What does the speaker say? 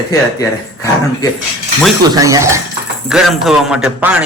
છે અત્યારે, કારણ કે મૂક્યું છે અહીંયા ગરમ થવા માટે પાણી.